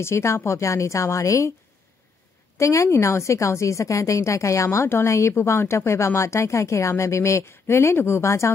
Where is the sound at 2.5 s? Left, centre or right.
Left.